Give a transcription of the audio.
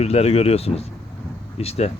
Gülleri görüyorsunuz. İşte.